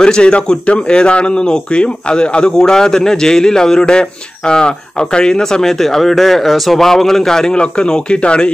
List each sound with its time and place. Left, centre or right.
0.0 s a man's voice: centre